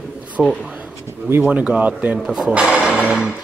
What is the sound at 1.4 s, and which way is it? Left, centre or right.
A man's voice, right.